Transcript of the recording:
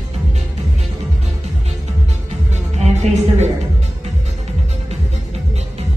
And face the rear.